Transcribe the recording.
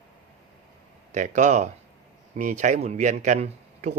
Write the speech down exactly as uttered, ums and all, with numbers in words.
แต่ก็ มีใช้หมุนเวียนกันทุก